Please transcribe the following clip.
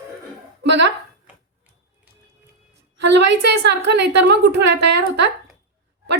बघा, हलवायचं आहे सारखं, नाही तर मग गुठळ्या तयार होतात.